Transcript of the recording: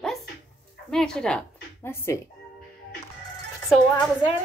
Let's match it up. Let's see. So while I was at